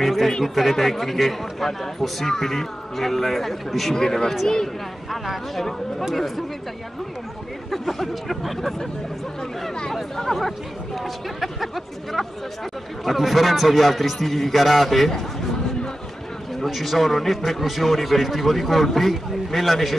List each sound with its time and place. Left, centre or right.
0.0 s music: centre
0.4 s speech: centre
2.2 s speech: centre
3.9 s speech: centre
5.1 s speech: centre
6.1 s speech: centre
7.7 s speech: centre
10.1 s speech: centre
16.6 s speech: centre